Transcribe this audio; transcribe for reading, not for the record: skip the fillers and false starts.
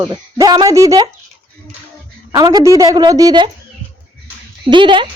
দে আমায় দিয়ে দে, আমাকে দিয়ে দে, এগুলো দিয়ে দে, দিয়ে দে।